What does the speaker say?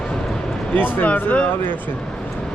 İstenirse daha da yavaş.